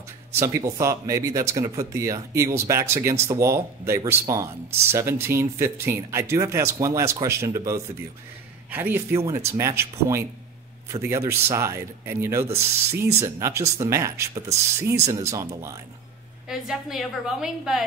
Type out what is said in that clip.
Some people thought maybe that's going to put the Eagles' backs against the wall. They respond, 17-15. I do have to ask one last question to both of you. How do you feel when it's match point for the other side and you know the season, not just the match, but the season is on the line? It was definitely overwhelming, but